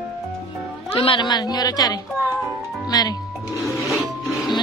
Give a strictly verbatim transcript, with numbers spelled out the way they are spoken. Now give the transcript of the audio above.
Mari, mari, nyoro cari. Mari.